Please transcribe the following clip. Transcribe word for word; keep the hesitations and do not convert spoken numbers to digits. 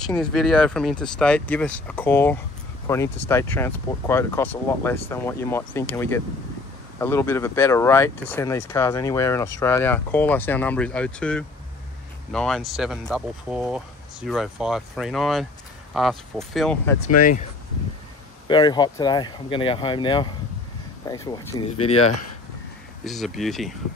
Watching this video from interstate, give us a call for an interstate transport quote. It costs a lot less than what you might think, and we get a little bit of a better rate to send these cars anywhere in Australia. Call us, our number is oh two nine seven four four zero five three nine. Ask for Phil, that's me. Very hot today. I'm gonna go home now. Thanks for watching this video. This is a beauty.